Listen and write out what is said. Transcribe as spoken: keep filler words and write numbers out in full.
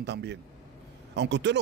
También. Aunque usted lo